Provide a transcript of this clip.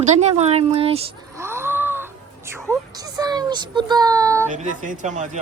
Burada ne varmış? Çok güzelmiş bu da. Ve bir de senin çam ağacı.